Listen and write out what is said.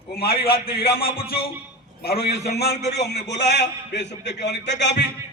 હું મારી વાતને વિરામ આપું છું. મારું અહીંયા સન્માન કર્યું, અમને બોલાયા, બે શબ્દ કહેવાની તક આપી.